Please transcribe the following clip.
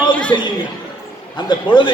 செய்யுங்க. அந்த குழந்தை.